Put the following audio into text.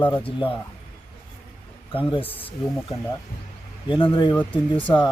ಕೋಲಾರ ಜಿಲ್ಲಾ ಕಾಂಗ್ರೆಸ್ ಯುವ ಮುಖಂಡ. ಏನಂದರೆ, ಇವತ್ತಿನ ದಿವಸ.